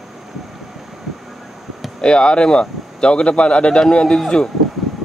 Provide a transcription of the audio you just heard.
Ayo Arema, jauh ke depan ada Danu yang dituju.